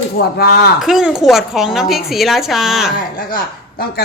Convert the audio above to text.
ขวดพอ ครึ่งขวดของน้ำพริกศรีราชา ใช่แล้วก็ต้อง